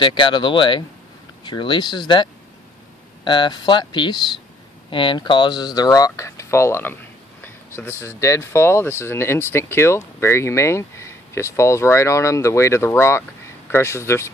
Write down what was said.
Stick out of the way, which releases that flat piece and causes the rock to fall on them. So this is deadfall. This is an instant kill, very humane. Just falls right on them. The weight of the rock crushes their